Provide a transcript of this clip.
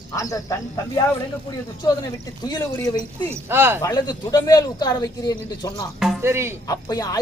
அந்த தன் தம்பியாக விளங்கக்கூடிய துச்சோதனை விட்டு துயில உரிய வைத்து வலது துடமேல் உட்கார வைக்கிறேன் என்று சொன்னான். சரி. அப்ப.